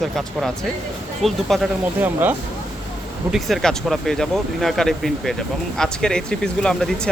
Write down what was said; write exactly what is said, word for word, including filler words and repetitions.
কাজ করা আছে। ফুল দুপাটাটার মধ্যে আমরা বুটিক্সের কাজ করা পেয়ে যাব, মিনাকারি প্রিন্ট পেয়ে যাবো। এবং আজকের এই থ্রি পিসগুলো আমরা দিচ্ছি।